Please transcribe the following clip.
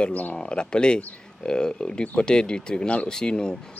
L'ont rappelé. Du côté du tribunal aussi, nous.